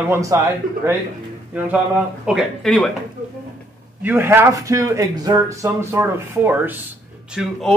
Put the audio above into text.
On one side, right? You know what I'm talking about? Okay, anyway. You have to exert some sort of force to